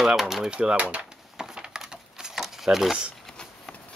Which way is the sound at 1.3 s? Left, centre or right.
Centre.